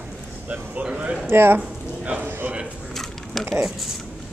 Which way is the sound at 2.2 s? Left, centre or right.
Right.